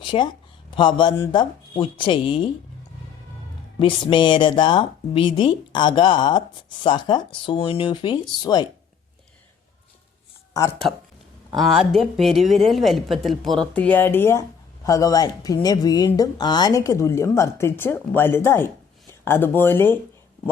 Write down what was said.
ഭവന്തം ഉച്ചൈ വിസ്മേരതാം വിധി അഗാത് സഹ സൂനുഫി സ്വൈ. അർത്ഥം: ആദ്യം പെരുവിരൽ വലിപ്പത്തിൽ പുറത്തുചാടിയ ഭഗവാൻ പിന്നെ വീണ്ടും ആനയ്ക്ക് തുല്യം വർദ്ധിച്ച് വലുതായി. അതുപോലെ.